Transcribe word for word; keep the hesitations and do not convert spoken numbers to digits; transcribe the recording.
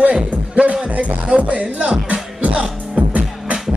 Way, the one that got away. Love, love.